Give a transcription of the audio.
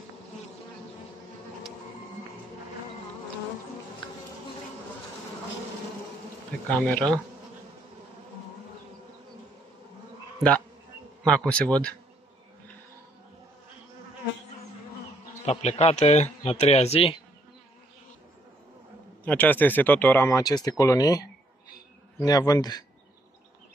Pe cameră. Da, acum se văd. Sunt plecate, a treia zi. Aceasta este tot o ramă a acestei colonii, neavând